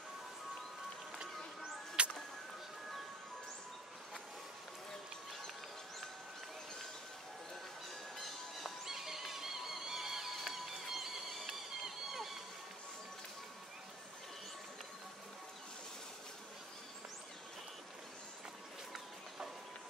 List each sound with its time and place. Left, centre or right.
1.1 s music: centre
8.2 s music: centre